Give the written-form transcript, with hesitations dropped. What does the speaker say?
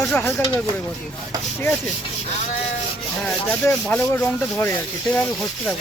ঘষো, হালকা হালকা করে ঘষো, ঠিক আছে? হ্যাঁ, যাতে ভালো করে রংটা ধরে আর কি, সেভাবে ঘষতে থাকো।